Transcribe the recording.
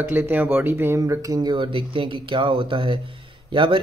रख लेते हैं, बॉडी पे एम रखेंगे और देखते हैं कि क्या होता है। यहाँ पर।